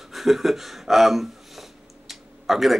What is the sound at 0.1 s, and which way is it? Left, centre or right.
Speech, centre.